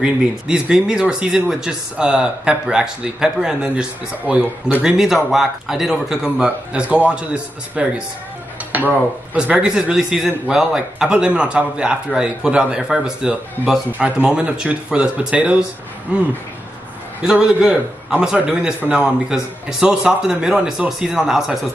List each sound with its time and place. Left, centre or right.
0.0 s speech: centre
4.8 s speech: centre